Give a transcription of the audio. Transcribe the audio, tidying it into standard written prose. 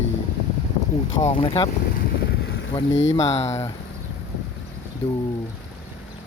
อู่ทองนะครับ วันนี้มา ดู